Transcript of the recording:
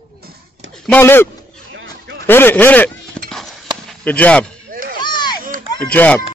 Come on, Luke. Hit it, hit it. Good job. Good job.